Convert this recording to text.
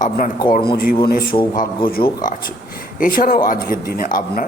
আপনার কর্মজীবনে সৌভাগ্য যোগ আছে। এছাড়াও আজকের দিনে আপনার